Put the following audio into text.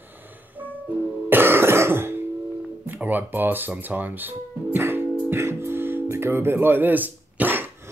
I write bars sometimes. They go a bit like this.